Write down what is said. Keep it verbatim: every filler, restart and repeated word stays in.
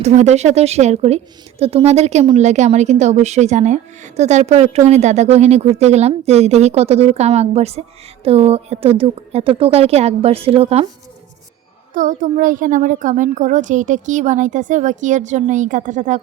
তোমাদের সাথেও শেয়ার করি। তো তোমাদের কেমন লাগে আমার কিন্তু অবশ্যই জানায়। তো তারপর একটুখানি দাদা ওখানে ঘুরতে গেলাম, যে দেখি কত দূর কাম আকবারছে। তো এত দূর এতটুকু আর কি আকবারছিল কাম। তো তোমরা এখানে আমার কমেন্ট করো যে এটা কি বানাইতেছে বা কি এর জন্য এই গাথা টাথা।